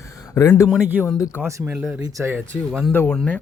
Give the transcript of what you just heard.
2 மணிக்கு வந்து காசிமேடில் ரீச் ஆயாச்சு. வந்த உடனே.